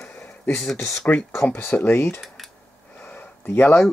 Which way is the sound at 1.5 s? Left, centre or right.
Left.